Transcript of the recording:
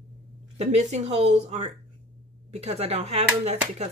The missing holes aren't because I don't have them. That's because